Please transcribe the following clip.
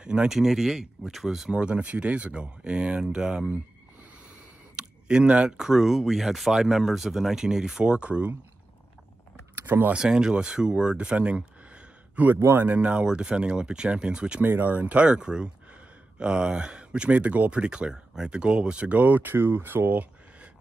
In 1988, which was more than a few days ago. And in that crew, we had 5 members of the 1984 crew from Los Angeles who were defending, who had won and now were defending Olympic champions, which made our entire crew, which made the goal pretty clear, right? The goal was to go to Seoul,